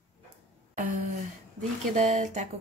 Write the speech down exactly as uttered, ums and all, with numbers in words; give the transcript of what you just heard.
آه دي كده تاكو.